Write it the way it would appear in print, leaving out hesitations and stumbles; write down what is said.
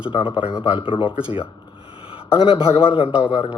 വെച്ചിട്ടാണ് പറയുന്നത്. താല്പര്യമുള്ളവർക്ക് ചെയ്യാം. അങ്ങനെ ഭഗവാൻ രണ്ട് അവതാരങ്ങൾ.